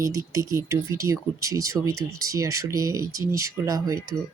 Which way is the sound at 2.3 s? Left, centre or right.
Centre.